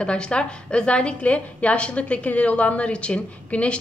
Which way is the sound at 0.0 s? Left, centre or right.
Centre.